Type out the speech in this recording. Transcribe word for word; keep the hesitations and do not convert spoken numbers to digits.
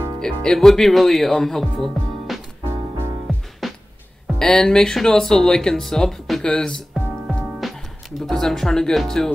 It, it would be really um helpful. And make sure to also like and sub, because because I'm trying to get to.